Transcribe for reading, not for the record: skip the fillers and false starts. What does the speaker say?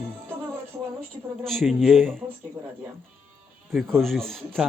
To były aktualności programu Czy nie Polskiego Radia. Wykorzystanie.